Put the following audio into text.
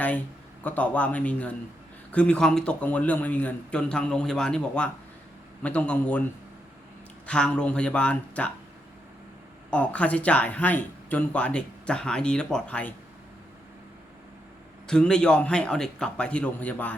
ก็ตอบว่าไม่มีเงิน คือมีความวิตกกังวลเรื่องไม่มีเงิน จนทางโรงพยาบาลนี่บอกว่า ไม่ต้องกังวล ทางโรงพยาบาลจะ ออกค่าใช้จ่ายให้จนกว่าเด็กจะหายดีและปลอดภัย ถึงได้ยอมให้เอาเด็กกลับไปที่โรงพยาบาล